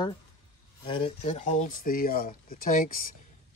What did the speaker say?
And it holds the tanks.